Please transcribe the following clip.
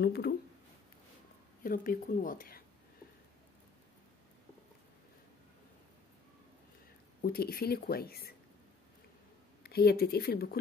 نبرم، يا رب يكون واضح، وتقفلي كويس. هي بتتقفل بكل.